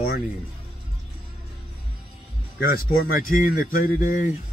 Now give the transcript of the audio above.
Morning. Gotta support my team. They play today.